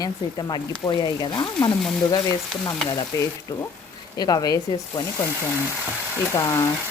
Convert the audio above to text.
Onions అయితే మగ్గిపోయాయి కదా, మనం ముందుగా వేసుకున్నాం కదా పేస్టు, ఇక వేసేసుకొని కొంచెం ఇక.